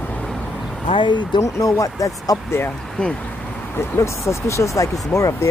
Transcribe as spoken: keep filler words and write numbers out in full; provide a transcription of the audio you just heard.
I don't know what that's up there. Hmm. It looks suspicious, like it's more up there.